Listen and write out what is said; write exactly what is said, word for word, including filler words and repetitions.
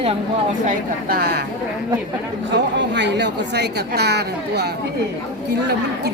ยังพอเอาใส่กระตา เขาเอาให้แล้วก็ใส่กระตาน่ะตัว กินแล้วมันกิน